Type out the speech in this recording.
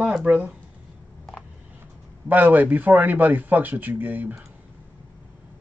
Brother. By the way, before anybody fucks with you, Gabe,